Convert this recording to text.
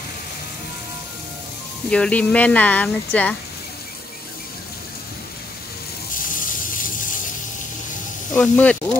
อยู่ริมแม่น้ำนะจ๊ะ โอ้ยมืด